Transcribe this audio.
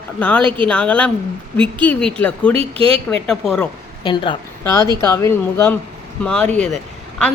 நாளைக்கு நாங்கள்லாம் விக்கி வீட்டில் கூடி கேக் வெட்ட போகிறோம் என்றான். ராதிகாவின் முகம் மாறியது.